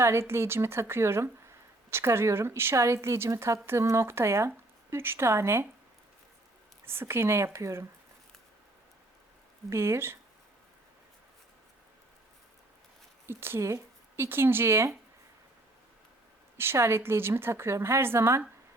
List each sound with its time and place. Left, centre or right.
0.0 s a woman's voice: right
6.8 s a woman's voice: right
9.6 s a woman's voice: right
13.2 s speech: right
16.6 s a woman's voice: right